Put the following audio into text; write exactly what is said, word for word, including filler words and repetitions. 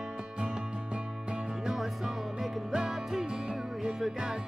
You know I saw her making love to you. You forgot.